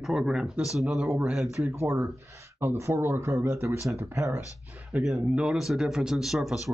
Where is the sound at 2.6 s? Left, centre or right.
Right.